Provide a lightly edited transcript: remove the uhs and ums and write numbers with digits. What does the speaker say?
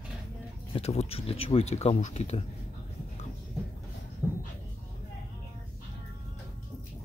Это вот что, для чего эти камушки-то?